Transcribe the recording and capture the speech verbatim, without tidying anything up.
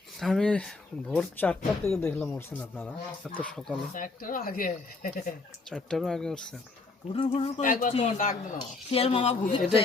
আমি ভোর চারটার দিকে দেখলাম উঠছেন আপনারা এত সকালে। চারটার আগে। চারটারও আগে উঠছেন। ঘুটুর ঘুটুর করে শিয়াল মামা ভুগিচ্ছে। এটা।